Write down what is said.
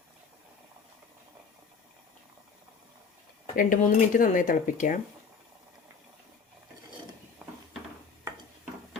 2-3 minute നന്നായി തിളപ്പിക്കാം.